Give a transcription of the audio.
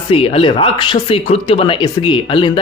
ಅಲ್ಲಿ ರಾಕ್ಷಸಿ ಕೃತ್ಯವನ್ನ ಎಸಗಿ ಅಲ್ಲಿಂದ.